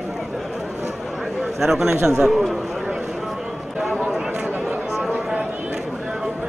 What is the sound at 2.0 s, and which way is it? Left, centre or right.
Speech, centre.